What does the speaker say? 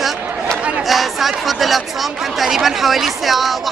ساعة فض الاعتصام كان تقريبا حوالي الساعة.